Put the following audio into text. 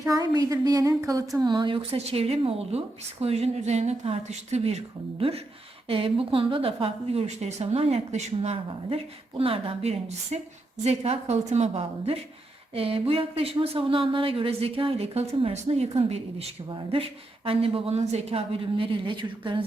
Zekayı belirleyenin kalıtım mı yoksa çevre mi olduğu psikolojinin üzerinde tartıştığı bir konudur. Bu konuda da farklı görüşleri savunan yaklaşımlar vardır. Bunlardan birincisi zeka kalıtıma bağlıdır. Bu yaklaşımı savunanlara göre zeka ile kalıtım arasında yakın bir ilişki vardır. Anne babanın zeka bölümleriyle çocukların